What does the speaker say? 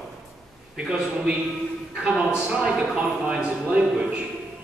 Because when we come outside the confines of language,